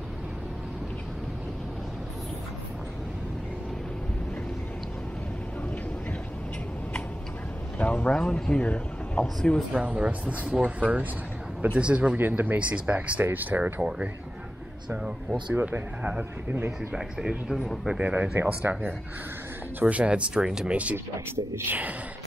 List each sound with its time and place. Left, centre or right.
7.8 s a sound: left
8.1 s speech: centre
9.2 s speech: centre
9.8 s speech: centre
12.2 s speech: right
12.5 s speech: right
13.7 s speech: centre
15.5 s speech: right
16.0 s speech: centre
17.5 s speech: centre
17.9 s speech: centre